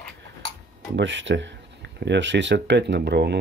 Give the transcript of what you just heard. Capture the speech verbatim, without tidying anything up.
Бачите, я шістдесят п'ять набрав, ну.